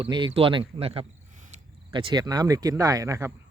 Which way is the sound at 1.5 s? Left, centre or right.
Right.